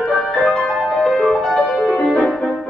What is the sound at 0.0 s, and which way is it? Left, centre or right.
Music, centre.